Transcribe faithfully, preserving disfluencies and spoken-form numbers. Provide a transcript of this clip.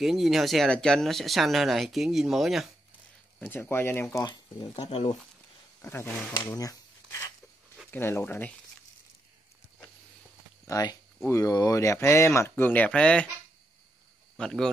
Kiếng zin theo xe là chân nó sẽ xanh hơn này, kiếng zin mới nha. Mình sẽ quay cho anh em coi, mình cắt ra luôn, cắt ra cho anh em coi luôn nha. Cái này lột ra đi. Đây, ui ôi đẹp thế, mặt gương đẹp thế, mặt gương.